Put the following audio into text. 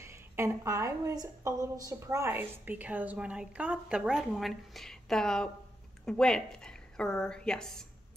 And I was a little surprised because when I got the red one, the width, or yes,